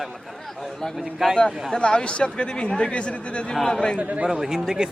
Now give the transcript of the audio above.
लागला त्याला. म्हणजे काय? आता त्याला आयुष्यात कधी बी हिंद केसरी तर त्याची ओळख राहील. बरोबर, हिंद.